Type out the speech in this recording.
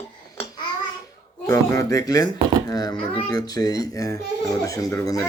তো আপনারা দেখলেন, মধুটি হচ্ছে এই আমাদের সুন্দরবনের।